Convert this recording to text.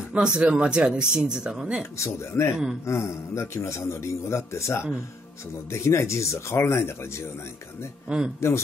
まあそれは間違いなく真実だろうね。そうだよね。うん。だから木村さんのリンゴだってさ、そのできない事実は変わらないんだから、10年間ね。でも。